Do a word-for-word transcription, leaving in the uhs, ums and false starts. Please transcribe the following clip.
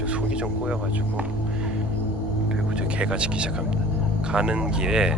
속이 좀 꼬여가지고 그리고 이제 개가 짖기 시작합니다. 가는 길에.